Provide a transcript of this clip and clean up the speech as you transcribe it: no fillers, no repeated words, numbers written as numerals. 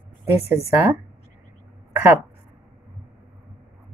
This is a cup.